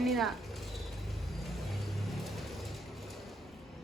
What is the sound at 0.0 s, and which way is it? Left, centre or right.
Speech, centre.